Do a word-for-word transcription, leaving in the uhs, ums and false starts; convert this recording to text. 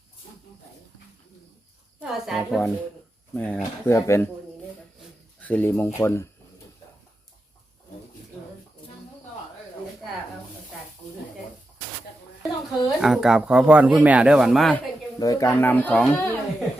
ขอพร แม่ครับเพื่อเป็น สิริมงคล อากราบขอพรคุณแม่เด้อวันมา โดยการนำของ